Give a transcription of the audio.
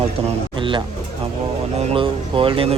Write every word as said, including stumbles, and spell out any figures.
വളർത്തണതാണ്. ഇല്ല. അപ്പോൾ ഓനെ നിങ്ങൾ കോളനിയിൽ നിന്ന്.